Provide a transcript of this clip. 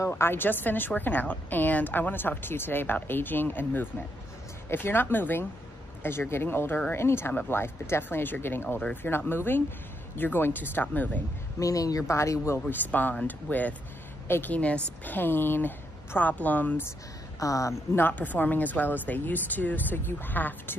I just finished working out and I want to talk to you today about aging and movement. If you're not moving as you're getting older, or any time of life, but definitely as you're getting older, if you're not moving, you're going to stop moving, meaning your body will respond with achiness, pain, problems, not performing as well as they used to. So you have to